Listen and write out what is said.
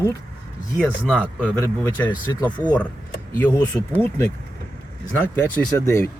Тут є знак, вибачаю, світлофор і його супутник, знак 569.